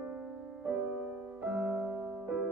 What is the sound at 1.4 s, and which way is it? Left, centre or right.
Music, right.